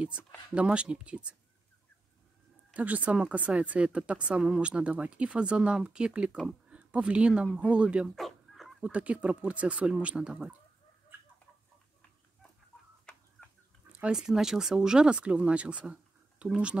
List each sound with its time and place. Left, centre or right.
0.6 s speech: centre
2.7 s speech: centre
8.2 s dog: centre
8.8 s speech: centre
13.9 s speech: centre